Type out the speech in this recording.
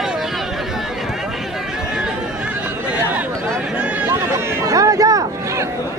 Ya, ya.